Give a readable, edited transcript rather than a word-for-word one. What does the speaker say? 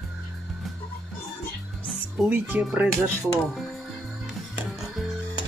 Всплытие произошло.